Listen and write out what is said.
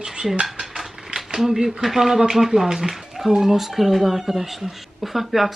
Hiçbir şey yok. Bunun bir kapağına bakmak lazım. Kavanoz kırıldı arkadaşlar. Ufak bir.